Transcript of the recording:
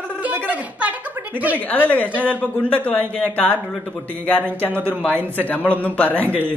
നിക്ക് നിക്ക്. അതല്ല guys, ഞാൻ ചിലപ്പോ ഗുണ്ടൊക്കെ വാങ്ങിക്കഴിഞ്ഞാൽ കാറിന്റെ ഉള്ളിട്ട് പൊട്ടിക്കും. കാരണം എനിക്ക് അങ്ങനത്തെ ഒരു മൈൻഡ് സെറ്റ്, നമ്മളൊന്നും പറയാൻ കഴിയില്ല.